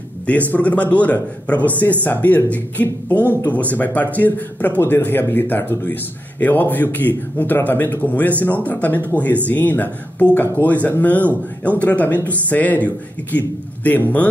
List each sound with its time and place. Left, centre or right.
0.5 s speech: left